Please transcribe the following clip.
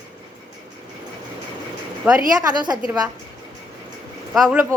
வரியா? கதவை சாத்திடுவா. வா, உள்ளே போ.